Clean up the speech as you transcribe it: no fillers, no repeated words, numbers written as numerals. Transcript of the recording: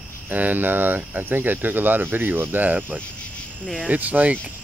And I think I took a lot of video of that, but yeah. It's like